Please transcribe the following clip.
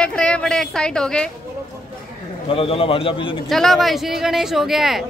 देख रहे हैं, बड़े एक्साइट हो गए। चलो चलो बैठ जा पीछे। चलो भाई, श्री गणेश हो गया है।